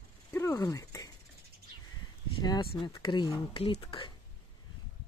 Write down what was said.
Кролик. Зараз ми відкриємо клітку.